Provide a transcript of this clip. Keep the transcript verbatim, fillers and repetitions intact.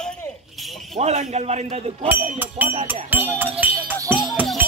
கோலங்கள் வரைந்தது கோதையே போதாதே.